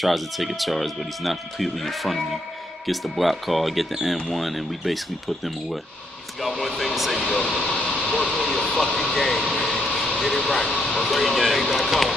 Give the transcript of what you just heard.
Tries to take a charge, but he's not completely in front of me. Gets the block call, I get the N1, and we basically put them away. He's got one thing to say to y'all. Work on your fucking game, man. Get it right. Work on your game.